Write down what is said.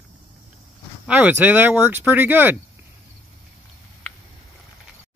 I would say that works pretty good.